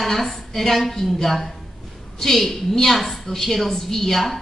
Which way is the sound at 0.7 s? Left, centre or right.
Centre.